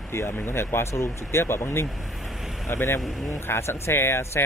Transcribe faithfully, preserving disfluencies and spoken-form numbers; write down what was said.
Thì mình có thể qua showroom trực tiếp ở Bắc Ninh. À, bên em cũng khá sẵn xe xe.